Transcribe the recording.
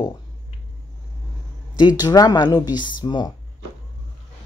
The drama no be small.